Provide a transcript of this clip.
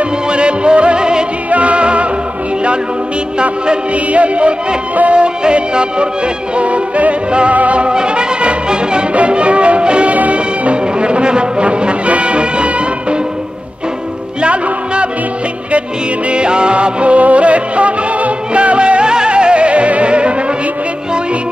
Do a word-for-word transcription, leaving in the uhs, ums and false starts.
Muere por ella y la lunita se ríe porque es coqueta, porque es coqueta. La luna dicen que tiene amores con un calé y que